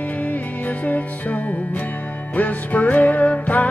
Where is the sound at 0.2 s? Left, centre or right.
Left.